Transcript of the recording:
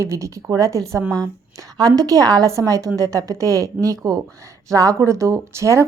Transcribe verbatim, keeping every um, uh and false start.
విధికి కూడా తెలుసమ్మా. అందుకే ఆలస్యమవుతుందే తప్పితే నీకు రాకూడదు, చేర.